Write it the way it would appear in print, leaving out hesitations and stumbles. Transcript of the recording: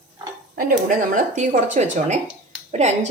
അതിന്റെ കൂടെ നമ്മൾ തീ കുറച്ച് വെച്ചോണേ. ഒരു 5